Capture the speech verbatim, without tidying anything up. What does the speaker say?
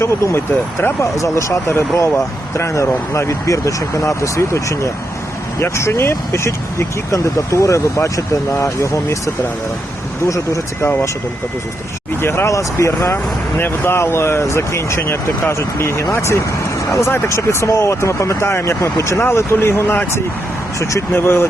Що ви думаєте, треба залишати Реброва тренером на відбір до чемпіонату світу чи ні? Якщо ні, пишіть, які кандидатури ви бачите на його місце тренера. Дуже-дуже цікава ваша думка. До зустрічі. Відіграла збірна, невдале закінчення, як то кажуть, Ліги націй. Але знаєте, якщо підсумовувати, ми пам'ятаємо, як ми починали ту Лігу націй, що чуть не вилетіли.